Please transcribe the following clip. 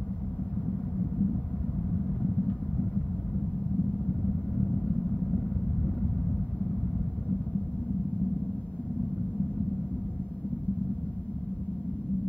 (no speech)